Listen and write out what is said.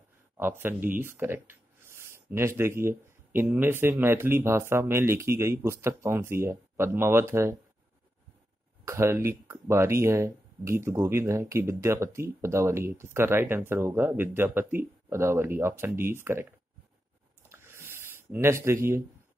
Option D is correct. Next देखिए, इनमें से मैथिली भाषा में लिखी गई पुस्तक कौन सी है? पद्मावत है, खलिकबारी है, गीत गोविंद है कि विद्यापति पदावली है? तो इसका राइट आंसर होगा Vidyapati Padavali. Option D is correct. Next देखिए,